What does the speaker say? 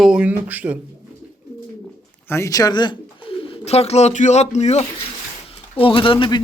Oyunlu kuşlar. Yani içeride takla atıyor atmıyor. O kadarını bilmiyorum.